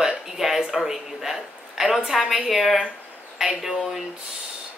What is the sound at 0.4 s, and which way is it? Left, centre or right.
A woman's voice, centre.